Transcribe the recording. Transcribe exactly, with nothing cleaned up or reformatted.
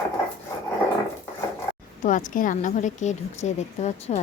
তো আজকে রান্নাঘরে কে ঢুকছে দেখতে পাচ্ছ?